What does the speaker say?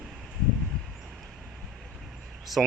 ทรง